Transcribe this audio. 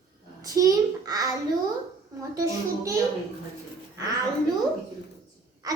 শিম, আলু, মটরশুঁটি, আলু।